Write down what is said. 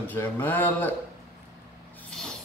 Ml.